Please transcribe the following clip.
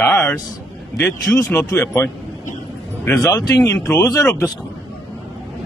They choose not to appoint, resulting in closure of the school.